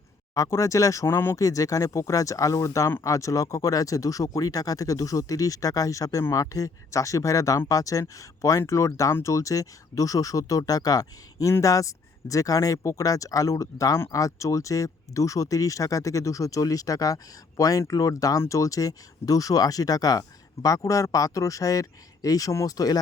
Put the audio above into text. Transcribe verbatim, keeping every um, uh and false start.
বাঁকুড়া জেলার সোনামুখী, যেখানে পোখরাজ আলুর দাম আজ লক্ষ্য করা যাচ্ছে দুশো কুড়ি টাকা থেকে দুশো তিরিশ টাকা হিসাবে মাঠে চাষি ভাইরা দাম পাচ্ছেন। পয়েন্ট লোড দাম চলছে দুশো সত্তর টাকা। ইন্দাস, যেখানে পোখরাজ আলুর দাম আজ চলছে দুশো তিরিশ টাকা থেকে দুশো চল্লিশ টাকা, পয়েন্ট লোড দাম চলছে দুশো আশি টাকা। বাঁকুড়ার পাত্রসায়ের এই সমস্ত এলাকা।